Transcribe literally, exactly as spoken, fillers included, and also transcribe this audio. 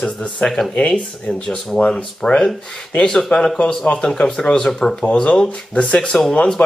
Is the second ace in just one spread. The Ace of Pentacles often comes through as a proposal. The Six of Wands, by